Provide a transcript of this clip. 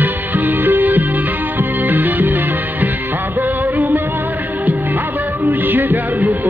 Adoro o mar, adoro chegar no